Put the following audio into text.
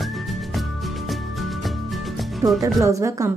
Total blouse work.